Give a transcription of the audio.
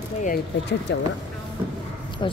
Bây giờ phải chơi chữ.